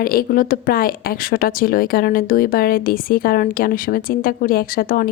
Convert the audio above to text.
আর এগুলো তো প্রায় 100টা ছিল, এই কারণে দুইবারে দিছি, কারণ কি অনেক সময় চিন্তা করি একসাথে অনেক।